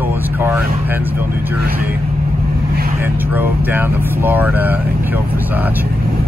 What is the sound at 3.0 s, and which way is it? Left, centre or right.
Speech, centre.